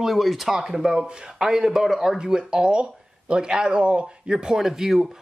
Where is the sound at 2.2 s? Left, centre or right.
Centre.